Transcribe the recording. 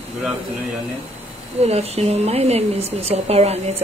Good afternoon, your name? Good afternoon. My name is Ms. Opara Anita.